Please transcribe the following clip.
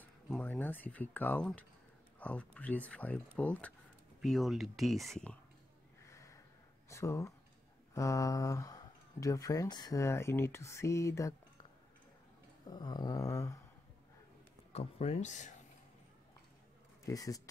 minus. If we count, output is 5 volt, purely DC. So dear friends, you need to see the components. This is